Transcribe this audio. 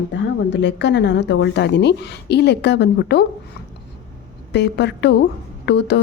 ಅಂತಹ ಒಂದು ಲೆಕ್ಕನ ನಾನು ತಗೊಳ್ತಾ ಇದ್ದೀನಿ. ಈ ಲೆಕ್ಕ ಬಂದ್ಬಿಟ್ಟು ಪೇಪರ್ 2.